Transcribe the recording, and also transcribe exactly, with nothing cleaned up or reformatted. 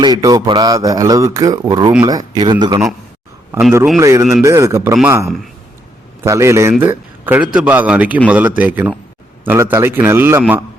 லைட்டோ படாத அளவுக்கு ஒரு ரூமில் இருந்துக்கணும். அந்த ரூமில் இருந்துட்டு அதுக்கப்புறமா தலையிலேருந்து கழுத்து பாகம் வரைக்கும் முதல்ல தேய்க்கணும். நல்லா தலைக்கு நல்ல ம.